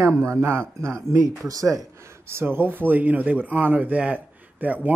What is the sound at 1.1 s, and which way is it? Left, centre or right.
Speech, right.